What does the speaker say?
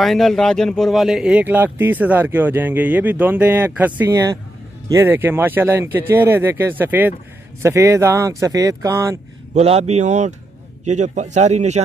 Final Rajanpur वाले 1,30,000 के हो जाएंगे। ये भी दोंदे हैं, खस्सी हैं। ये देखें माशाल्लाह इनके चेहरे देखें, सफ़ेद सफ़ेद आंख, सफ़ेद कान, गुलाबी होंठ, ये जो सारी निशान।